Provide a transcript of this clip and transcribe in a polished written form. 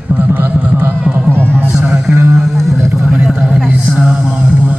Bapak-bapak tokoh masyarakat dari pemerintah desa maupun